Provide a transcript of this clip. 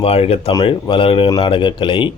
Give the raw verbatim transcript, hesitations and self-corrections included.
வாழ்க தமிழ், வளர்க நாடகக்கலை.